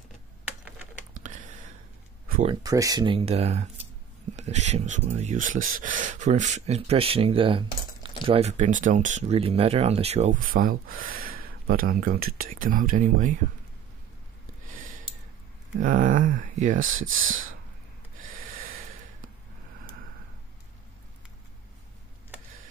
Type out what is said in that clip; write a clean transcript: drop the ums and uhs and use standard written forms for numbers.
For impressioning the shims were useless. For impressioning the driver pins don't really matter unless you overfile, but I'm going to take them out anyway. Yes, it's.